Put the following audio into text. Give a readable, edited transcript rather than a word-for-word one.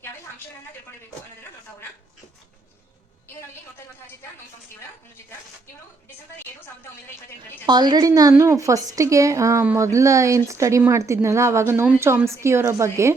ಯಾವೆಲ್ಲ ಅಂಶಗಳನ್ನ ತಿಳ್ಕೊಂಡಿರ್ಬೇಕು ಅನ್ನೋದನ್ನ ನೋಡ್ತಾ ಹೋಗೋಣ. ಈಗ ನಾವಿಲ್ಲಿ ನೋಡ್ತಾ ಇರುವಂತಹ ಚಿತ್ರ ನೋಮ್ ಚಾಮ್ಸ್ಕಿಯವರ ಒಂದು ಚಿತ್ರ. ಇವರು ಡಿಸೆಂಬರ್ 7, 1928ರಲ್ಲಿ. ಆಲ್ರೆಡಿ ನಾನು ಫಸ್ಟಿಗೆ ಮೊದಲು ಏನು ಸ್ಟಡಿ ಮಾಡ್ತಿದ್ನಲ್ಲ, ಆವಾಗ ನೋಮ್ ಚಾಮ್ಸ್ಕಿಯವರ ಬಗ್ಗೆ.